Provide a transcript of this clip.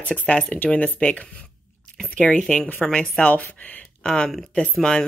Success in doing this big scary thing for myself this month.